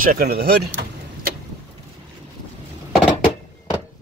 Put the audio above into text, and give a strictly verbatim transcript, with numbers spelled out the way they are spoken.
Check under the hood.